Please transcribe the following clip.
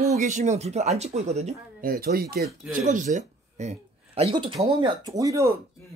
계시면 불편 안 찍고 있거든요. 예, 저희 이렇게 찍어주세요. 예. 아, 이것도 경험이 오히려.